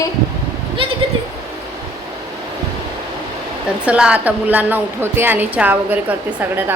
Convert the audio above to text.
तर चला, आता मुलांना उठवते आणि चहा वगैरे करते सगळ्यात.